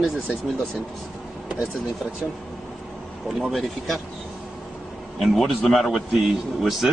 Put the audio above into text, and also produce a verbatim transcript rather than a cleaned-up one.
Es de seis mil doscientos. Esta es la infracción por no verificar. And what is the matter with the with this?